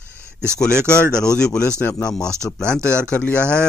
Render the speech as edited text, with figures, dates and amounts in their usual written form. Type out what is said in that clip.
इसको लेकर डलहौजी पुलिस ने अपना मास्टर प्लान तैयार कर लिया है।